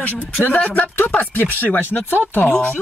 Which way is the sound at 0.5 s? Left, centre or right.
Left.